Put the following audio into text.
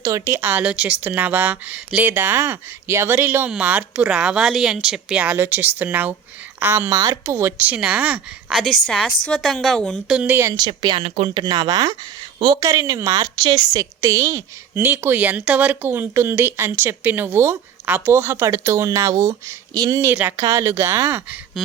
తోటి ఆలోచిస్తున్నావా? లేదా ఎవరిలో మార్పు రావాలి అని చెప్పి ఆలోచిస్తున్నావు? ఆ మార్పు వచ్చినా అది శాశ్వతంగా ఉంటుంది అని చెప్పి అనుకుంటున్నావా? ఒకరిని మార్చే శక్తి నీకు ఎంతవరకు ఉంటుంది అని చెప్పి నువ్వు అపోహపడుతూ ఉన్నావు? ఇన్ని రకాలుగా.